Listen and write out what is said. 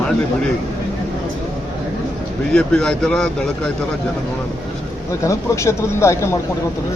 ಮಾಡಲಿ ಬಿಡಿ. ಬಿಜೆಪಿಗೆ ಆಯ್ತಾರ, ದಳಕ್ಕಾಯ್ತಾರ, ಜನ ನೋಡೋಣ. ಅಂದ್ರೆ ಕನಕಪುರ ಕ್ಷೇತ್ರದಿಂದ ಆಯ್ಕೆ ಮಾಡ್ಕೊಂಡಿರುವಂಥದ್ದು.